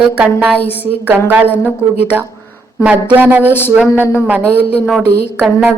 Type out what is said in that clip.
ಕಣ್ಣಾಯಿಸಿ ಗಂಗಾಳನ್ನು ಕೂಗಿದ. ಮಧ್ಯಾಹ್ನವೇ ಶಿವಂನನ್ನು ಮನೆಯಲ್ಲಿ ನೋಡಿ.